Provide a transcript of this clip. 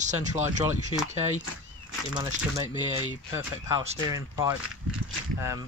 Central Hydraulics UK. He managed to make me a perfect power steering pipe.